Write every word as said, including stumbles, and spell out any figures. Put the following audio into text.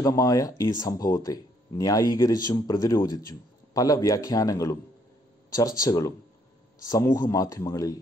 മായ ഈ സംഭവത്തെ ന്യായീകരിച്ചും പ്രതിരോധിച്ചും പല വ്യാഖ്യാനങ്ങളും ചർച്ചകളും സമൂഹമാധ്യമങ്ങളിൽ.